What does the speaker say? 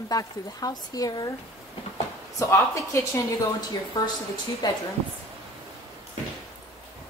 Back through the house here. So off the kitchen, you go into your first of the two bedrooms.